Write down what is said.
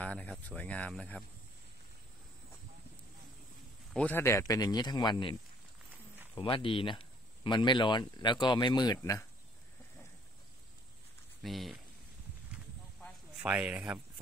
นะครับ สวยงามนะครับ โอ้ถ้าแดดเป็นอย่างนี้ทั้งวันเนี่ย ผมว่าดีนะ มันไม่ร้อนแล้วก็ไม่มืดนะ นี่ ไฟนะครับ